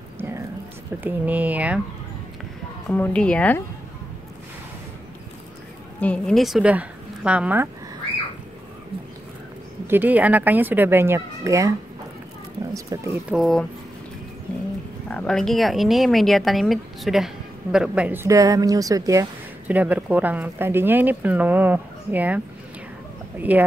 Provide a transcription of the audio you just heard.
Ya, seperti ini ya. Kemudian nih, ini sudah lama, jadi anakannya sudah banyak ya. Nah, seperti itu. Nih, apalagi ya ini media tanimid sudah menyusut ya, sudah berkurang. Tadinya ini penuh ya. Ya.